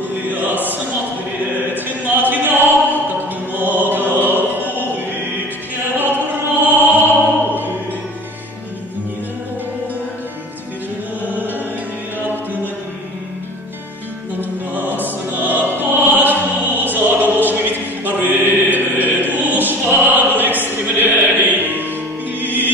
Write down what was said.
Я смотреть на тебя, как много в улыбке отрады и неги в движениях твоих. Напрасно хочу заглушить порывы душевных стремлений.